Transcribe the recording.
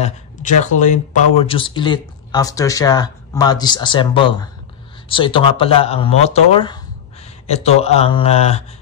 Jackeline Power Juice Elite after siya ma-disassemble. So ito nga pala ang motor. Ito ang